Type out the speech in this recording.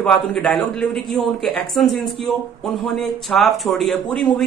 बात उनकी dialogue delivery की हो, उनके एक्शन सीन्स की हो, उन्होंने छाप छोड़ी है पूरी मूवी।